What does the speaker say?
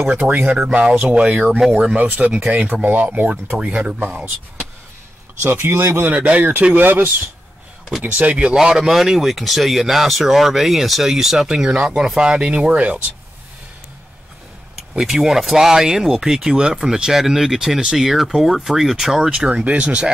Over 300 miles away or more, and most of them came from a lot more than 300 miles. So if you live within a day or two of us, we can save you a lot of money. We can sell you a nicer RV and sell you something you're not going to find anywhere else. If you want to fly in, we'll pick you up from the Chattanooga, Tennessee airport free of charge during business